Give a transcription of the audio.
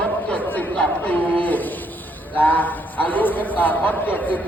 รบ72 ปี นะอายุครบ